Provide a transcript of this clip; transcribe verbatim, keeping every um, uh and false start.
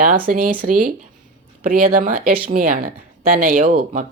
Vilasini Shri Priyathama ലക്ഷ്മിയാണ്. തനയൗ.